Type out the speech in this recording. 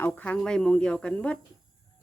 เอาค้างไว้หมองเดียวกันเบิด